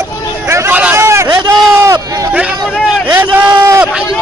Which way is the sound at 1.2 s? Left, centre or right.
Right.